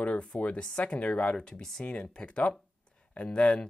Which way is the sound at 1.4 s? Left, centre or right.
Centre.